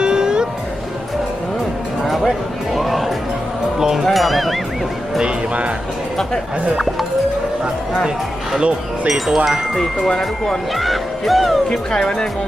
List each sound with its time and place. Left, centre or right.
0.0 s music: right
2.0 s music: centre
3.8 s music: centre
4.0 s music: centre
9.0 s chime: centre
10.2 s speech: centre
10.8 s music: centre
11.9 s speech: left